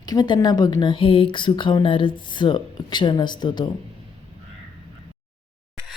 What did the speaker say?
किंवा त्यांना बघणं हे एक सुखावणारच क्षण असतो तो.